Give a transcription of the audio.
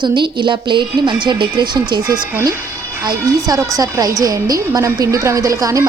ఇలా ప్లేట్ని మంచిగా డెకరేషన్ చేసేసుకొని ఈసారి ఒకసారి ట్రై చేయండి. మనం పిండి ప్రమిదలు కానీ.